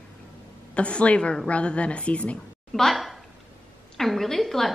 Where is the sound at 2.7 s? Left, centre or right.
Centre.